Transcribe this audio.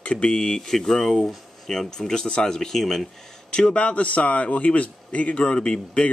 Could grow, you know, from just the size of a human to about the size. Well, he could grow to be bigger.